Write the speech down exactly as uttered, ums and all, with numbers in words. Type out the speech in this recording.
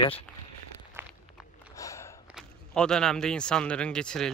Yer. O dönemde insanların getirildiği.